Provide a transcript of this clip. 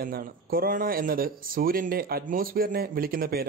എന്നാണ്. കൊറോണ എന്നത് സൂര്യന്റെ അറ്റ്മോസ്ഫിയറിനെ വിളിക്കുന്ന പേരാണ്.